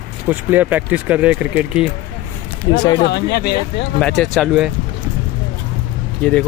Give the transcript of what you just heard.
कुछ player practice कर रहे हैं क्रिकेट की। इस साइड मैचेस चालू है, ये देखो।